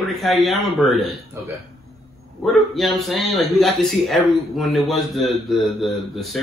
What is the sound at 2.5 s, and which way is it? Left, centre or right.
Speech, centre.